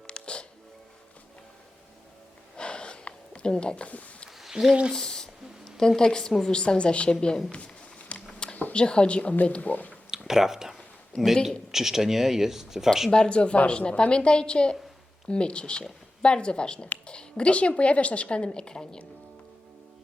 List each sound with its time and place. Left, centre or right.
0.1 s music: left
2.6 s a sound: left
3.8 s speech: left
4.6 s speech: right
4.9 s a sound: left
6.0 s a woman's voice: left
7.6 s a sound: left
8.7 s a woman's voice: left
9.2 s speech: left
10.1 s a sound: centre
11.7 s speech: centre
13.1 s a woman's voice: left